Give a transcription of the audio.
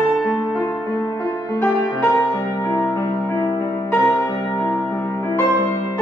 (no speech)